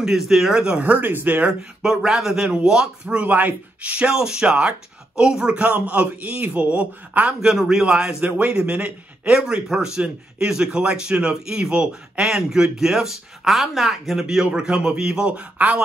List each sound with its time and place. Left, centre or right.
0.0 s a man's voice: centre
0.8 s a man's voice: right
1.4 s a man's voice: centre
3.2 s a man's voice: right
4.1 s a man's voice: centre
5.6 s a man's voice: right
7.4 s a man's voice: centre
8.2 s a man's voice: right
9.4 s a man's voice: centre